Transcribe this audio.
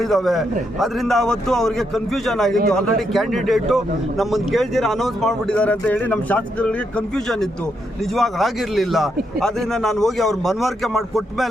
ಇದ್ದಾವೆ. ಅದರಿಂದ ಅವತ್ತು ಅವರಿಗೆ ಕನ್ಫ್ಯೂಷನ್ ಆಗಿತ್ತು. ಆಲ್ರೆಡಿ ಕ್ಯಾಂಡಿಡೇಟು ನಮ್ಮನ್ನು ಕೇಳ್ದಿರ ಅನೌನ್ಸ್ ಮಾಡಿಬಿಟ್ಟಿದ್ದಾರೆ ಅಂತ ಹೇಳಿ ನಮ್ಮ ಶಾಸಕರಿಗೆ ಕನ್ಫ್ಯೂಷನ್ ಇತ್ತು. ನಿಜವಾಗಿ ಆಗಿರಲಿಲ್ಲ. ಆದ್ದರಿಂದ ನಾನು ಹೋಗಿ ಅವ್ರ ಮನವರಿಕೆ ಮಾಡಿಕೊಟ್ಟ ಮೇಲೆ.